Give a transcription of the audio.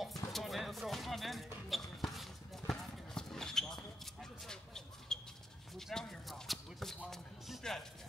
Come on, Dan. Come on, Dan. Down here. Which is why Shoot that.